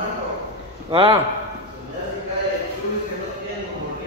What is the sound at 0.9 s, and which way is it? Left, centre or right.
Speech, centre.